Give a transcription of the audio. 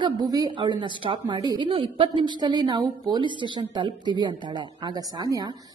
ಭುವಿ ಅವಳನ್ನ ಸ್ಟಾಪ್ ಮಾಡಿ, ಇನ್ನು 20 ನಿಮಿಷದಲ್ಲಿ ನಾವು ಪೊಲೀಸ್ ಸ್ಟೇಷನ್ ತಲುಪ್ತೀವಿ ಅಂತಾಳೆ. ಆಗ ಸಾನಿಯಾ,